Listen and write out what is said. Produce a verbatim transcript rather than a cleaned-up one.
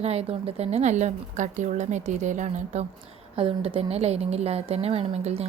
ആയതുകൊണ്ട് തന്നെ നല്ല കട്ടിയുള്ള മെറ്റീരിയലാണ് കേട്ടോ. അതുകൊണ്ട് തന്നെ ലൈനിങ് ഇല്ലാതെ തന്നെ വേണമെങ്കിൽ.